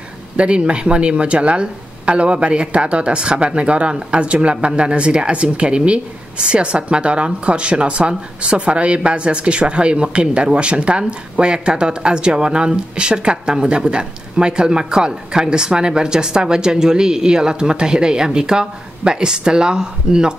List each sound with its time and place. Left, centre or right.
0.4 s speech: right